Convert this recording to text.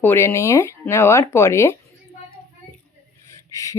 করে নেওয়ার পরে।